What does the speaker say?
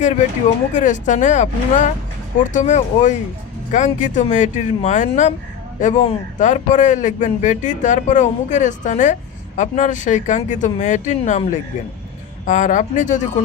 বেটি অমুকের স্থানে আপনারা প্রথমে ওই কাঙ্ক্ষিত মেয়েটির মায়ের নাম এবং তারপরে লিখবেন বেটি, তারপরে অমুকের স্থানে আপনার সেই কাঙ্ক্ষিত মেয়েটির নাম লিখবেন। আর আপনি যদি কোনো